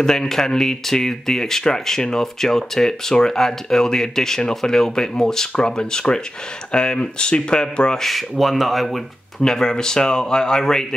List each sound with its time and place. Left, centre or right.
0.0 s speech: centre
8.0 s speech: centre
9.4 s speech: centre